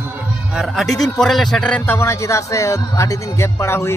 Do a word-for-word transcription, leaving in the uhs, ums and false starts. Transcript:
और अड़ी दिन परे ले सेटरेन ताबोना, चेदा से अड़ी दिन गैप बड़ा हुई।